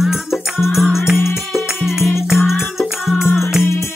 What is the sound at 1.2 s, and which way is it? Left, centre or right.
Music, left.